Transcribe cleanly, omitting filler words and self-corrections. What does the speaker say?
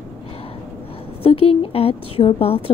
Looking at your bathroom.